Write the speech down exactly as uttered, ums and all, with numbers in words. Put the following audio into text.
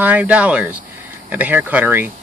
Five dollars at the Hair Cuttery.